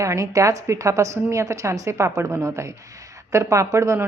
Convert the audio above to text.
आणि त्याच पिठापासून मी आता छानसे पापड बनवत आहे. तर पापड बनवण्यासाठी.